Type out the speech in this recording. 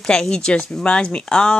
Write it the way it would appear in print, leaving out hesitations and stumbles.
That he just reminds me, oh.